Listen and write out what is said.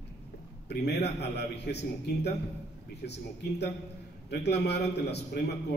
Primera a la 25ª, reclamar ante la Suprema Corte.